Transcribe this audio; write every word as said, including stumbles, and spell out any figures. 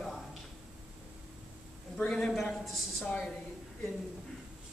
Guy and bringing him back into society in.